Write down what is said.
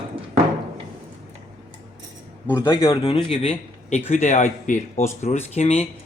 Burada gördüğünüz gibi Equidae'ye ait bir Os cruris kemiği.